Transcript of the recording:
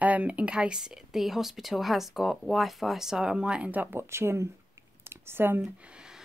In case the hospital has got Wi-Fi, so I might end up watching some